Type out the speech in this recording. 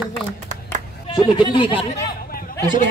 Số 19 Duy Khánh. Số 12.